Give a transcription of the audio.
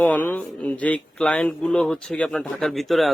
যে ক্লায়েন্টগুলো হচ্ছে কি আপনার ঢাকার ভিতরে।